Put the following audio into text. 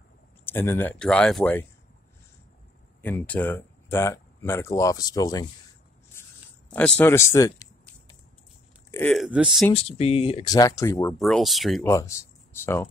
And then that driveway into that medical office building. I just noticed that this seems to be exactly where Brill Street was. So.